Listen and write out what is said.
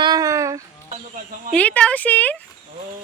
हा. ही तवशी.